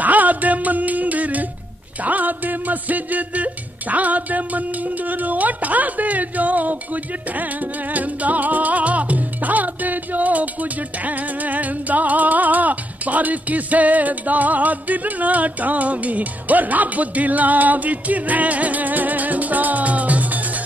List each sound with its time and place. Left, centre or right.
0.0 s music: right
2.0 s a sound: right
7.9 s music: right